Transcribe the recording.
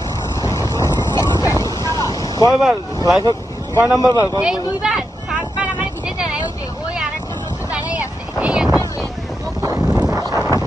কয়বার লাইফে, কয় নাম্বার বার? এই দুইবার, ফার্স্টবার আমার ভিজে যায় নাই, ওই যে ওই আরেকজন লোক দাঁড়াই আছে, এই একজন ওই একজন।